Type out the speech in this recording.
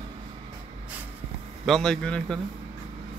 Bu yondagi ko'ynaklar?